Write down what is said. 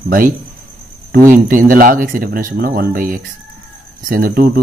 By 2 into இந்த log x differentiate பண்ணால் 1 by x. So இந்த 2 2.